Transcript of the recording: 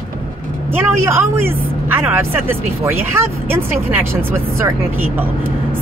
You know, you always, I don't know, I've said this before, you have instant connections with certain people.